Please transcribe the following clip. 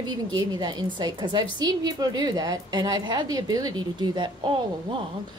Even gave me that insight, because I've seen people do that, and I've had the ability to do that all along.